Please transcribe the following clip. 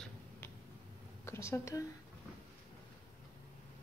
Красота.